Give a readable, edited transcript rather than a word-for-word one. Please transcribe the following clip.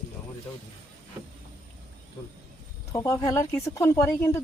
থোপা ফেলার কিছুক্ষণ পরেই কিন্তু।